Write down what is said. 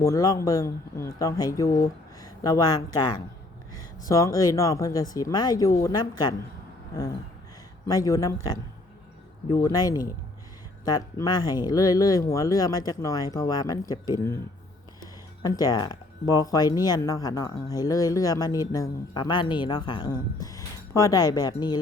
มุนลองเบิ่งต้องให้อยู่ระหว่างกลาง สองเอื้อยน้องเพิ่นก็สิมาอยู่นำกัน มาอยู่นำกัน อยู่ในนี่ ตัดมาให้เลยหัวเรือมาจักหน่อย เพราะว่ามันจะบ่ค่อยเนียนเนาะค่ะเนาะ ให้เลยเรือมานิดนึง ประมาณนี้เนาะค่ะ พอได้แบบนี้